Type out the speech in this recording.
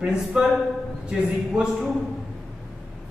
Principal, which is equals to